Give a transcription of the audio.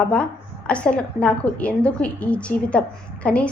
బాబా, అసలు నాకు ఎందుకు ఈ జీవితం? కనీసం.